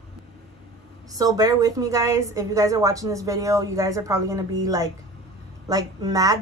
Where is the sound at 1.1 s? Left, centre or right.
Centre.